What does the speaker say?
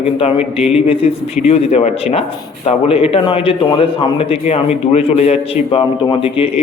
কিন্তু আমি daily basis video দিতে পারছি না। তা বলে এটা নয় যে তোমাদের সামনে থেকে আমি দূরে চলে যাচ্ছি বা আমি তোমাদেরকে।